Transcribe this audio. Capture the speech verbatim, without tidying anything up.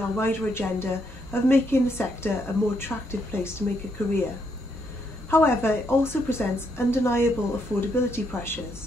Our wider agenda of making the sector a more attractive place to make a career. However, it also presents undeniable affordability pressures.